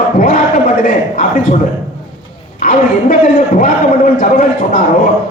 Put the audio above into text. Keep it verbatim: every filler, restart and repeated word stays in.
போராட்டம் பண்ணுவேன் அப்படின்னு சொல்றாரு. அவர் எந்த தேதியில போராட்டம் பண்ணுவேன்னு ஜவஹர் சொன்னாரோ.